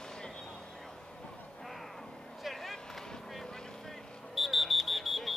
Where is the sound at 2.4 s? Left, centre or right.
Centre.